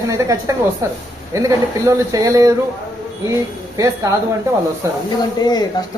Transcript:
అయితే ఖచ్చితంగా వస్తారు. ఎందుకంటే పిల్లలు చేయలేరు, ఈ ఫేస్ కాదు అంటే వాళ్ళు వస్తారు. ఎందుకంటే.